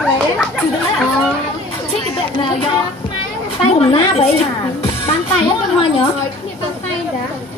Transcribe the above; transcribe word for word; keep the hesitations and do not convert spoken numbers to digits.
To the left. Take it back now, y'all. តែកំណាប់អីបានតែអត់មកញ៉គ្នាបានតែចា។